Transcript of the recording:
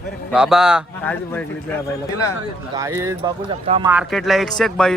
बाबा. काय बघितलं बैल? गाई बघू शकता, मार्केटला 101 बैल.